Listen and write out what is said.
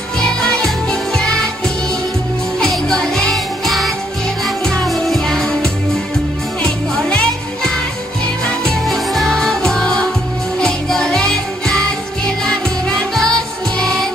Śpiewają dzieciaki, hej kolęda, śpiewa cały świat. Hej kolęda, śpiewa mi wesoło, hej kolęda, śpiewa mi radośnie.